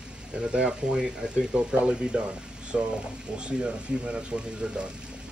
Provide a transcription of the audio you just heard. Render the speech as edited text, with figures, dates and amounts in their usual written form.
And at that point, I think they'll probably be done. So we'll see you in a few minutes when these are done.